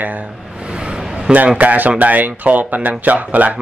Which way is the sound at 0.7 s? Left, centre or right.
Right.